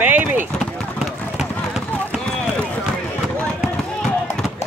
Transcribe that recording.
Baby.